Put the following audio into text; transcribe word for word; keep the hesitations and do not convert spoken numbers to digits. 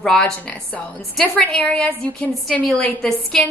Erogenous zones. Different areas you can stimulate the skin.